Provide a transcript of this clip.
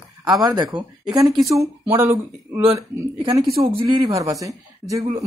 আবার দেখো, এখানে কিছু অক্সিলিয়ারি ভার্ব আছে যেগুলো।